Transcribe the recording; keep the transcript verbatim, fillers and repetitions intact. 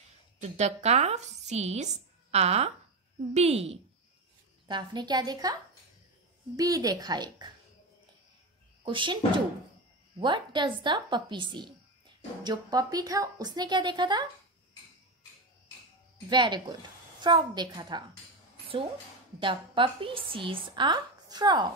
तो the calf sees a bee. Calf ने क्या देखा? बी देखा एक। Question two, what does the puppy see? जो पपी था उसने क्या देखा था? Very good, frog देखा था। So the puppy sees a frog.